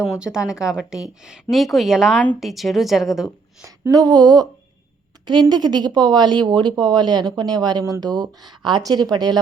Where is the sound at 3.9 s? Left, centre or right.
Right.